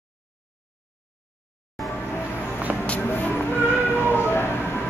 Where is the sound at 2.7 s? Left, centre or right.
Right.